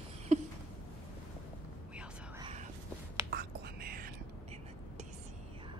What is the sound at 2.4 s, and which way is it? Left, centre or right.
Whispering, centre.